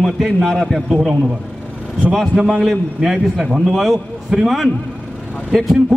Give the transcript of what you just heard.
त्यही नारा त्यहाँ दोहोऱ्याउनु भयो। सुभाष नेम्बाङले न्यायाधीशलाई भन्नुभयो, श्रीमान एकछिन।